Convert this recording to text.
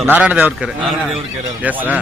ನಾರಾಯಣ ದೇವ್ರ ಕೆರೆ. ನಾರಾಯಣ ದೇವ್ರ ಕೆರೆ. ಎಸ್.